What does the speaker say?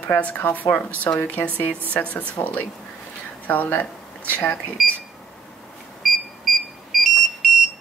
Press confirm so you can see it successfully. So let's check it.